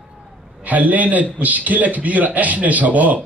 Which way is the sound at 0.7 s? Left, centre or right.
Right.